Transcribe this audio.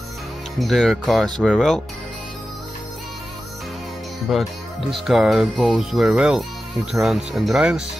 their cars very well, but this car goes very well. It runs and drives.